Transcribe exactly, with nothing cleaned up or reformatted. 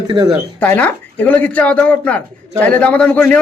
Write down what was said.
তিন হাজার। তাই না? এগুলো কি চাওয়া দাম আপনার? চাইলে দামাদামি করে নেওয়া।